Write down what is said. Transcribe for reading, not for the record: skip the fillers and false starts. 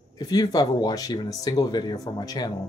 If you've ever watched even a single video from my channel,